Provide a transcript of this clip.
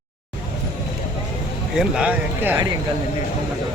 ಏನ್ಲ ಯಾಕೆ? ಗಾಡಿ ಅಂಕಲ್ ನಿನ್ನೆ ಇಟ್ಕೊಂಡ್ಬಿಟ್ಟು.